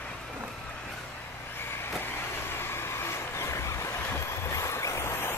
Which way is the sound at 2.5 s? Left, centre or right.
Left.